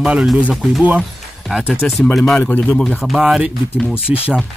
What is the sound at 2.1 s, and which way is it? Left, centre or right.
Speech, centre.